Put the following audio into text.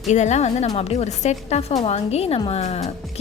இதெல்லாம் வந்து நம்ம அப்படியே ஒரு செட் ஆஃபாக வாங்கி நம்ம.